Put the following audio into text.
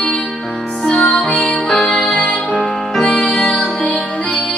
So he went willingly.